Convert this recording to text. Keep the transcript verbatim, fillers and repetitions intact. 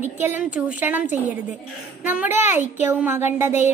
ഒരിക്കലും ചൂഷണം ചെയ്യരുത്. നമ്മുടെ ഐക്യവും അഖണ്ഡതയും.